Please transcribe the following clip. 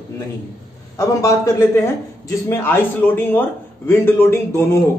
नहीं है। अब हम बात कर लेते हैं जिसमें आइस लोडिंग और विंड लोडिंग दोनों हो।